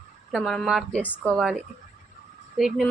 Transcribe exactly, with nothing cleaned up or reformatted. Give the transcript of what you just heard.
ఇట్లా మనం మార్క్ చేసుకోవాలి. వీటిని.